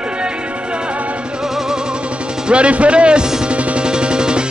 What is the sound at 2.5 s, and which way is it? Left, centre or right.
Speech, right.